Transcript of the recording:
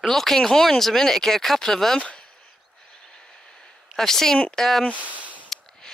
Locking horns a minute ago, a couple of them. I've seen.